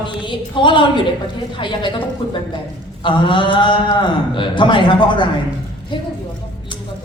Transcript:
นี้ เพราะว่าเราอยู่ในประเทศไทยยังไงก็ต้องคุณแบมแบม อ่า ทำไมครับเพราะอะไร 태국이어서 이유가.